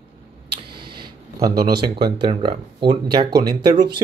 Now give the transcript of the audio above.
Cuando no se encuentra en RAM. Ya con interrupción.